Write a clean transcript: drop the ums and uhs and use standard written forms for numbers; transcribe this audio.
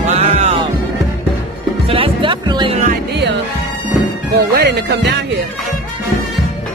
Wow. So that's definitely an idea for a wedding to come down here.